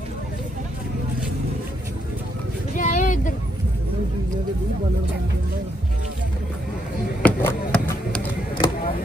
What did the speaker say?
آئیو ایدھر۔